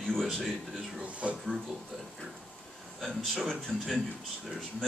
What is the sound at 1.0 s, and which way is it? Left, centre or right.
Speech, right.